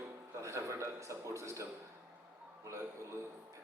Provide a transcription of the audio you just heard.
പ്രധാനപ്പെട്ട support system. നമ്മൾ ഒന്ന്.